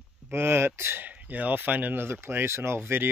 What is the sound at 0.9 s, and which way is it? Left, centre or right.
Speech, right.